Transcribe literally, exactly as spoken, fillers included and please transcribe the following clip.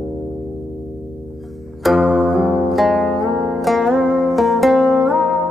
(no speech)